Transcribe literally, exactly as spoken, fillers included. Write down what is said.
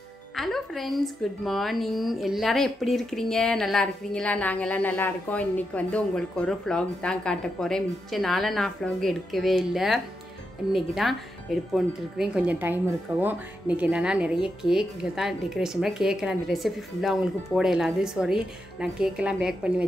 Hello friends, good morning. எல்லாரும் எப்படி இருக்கிறீங்க? நல்லா இருக்கிறீங்களா? நாங்கள்லாம் நல்லா இருக்கோம். இன்றைக்கி வந்து உங்களுக்கு ஒரு vlog தான் காட்ட போகிறேன். மிச்ச நாளாக நான் vlog எடுக்கவே இல்லை, இன்றைக்கி தான் எடுப்போன்ட்டு இருக்கிறேன். கொஞ்சம் டைம் இருக்கவும். இன்றைக்கி என்னென்னா நிறைய கேக்குகள் தான் டெக்கரேஷன் பண்ண. கேக்கெல்லாம் அந்த ரெசிபி ஃபுல்லாக உங்களுக்கு போட இயலாது, சாரி. நான் கேக்கெல்லாம் பேக் பண்ணி.